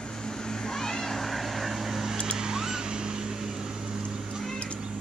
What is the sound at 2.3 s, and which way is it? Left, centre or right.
Vehicle, right.